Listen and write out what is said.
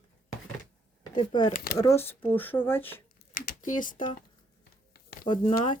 Тепер розпушувач тіста, 1